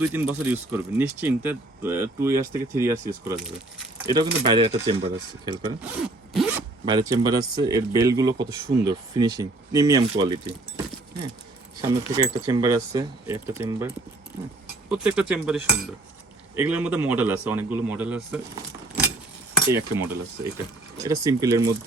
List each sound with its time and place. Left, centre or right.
0.0 s speech: centre
11.8 s speech: centre
20.0 s speech: centre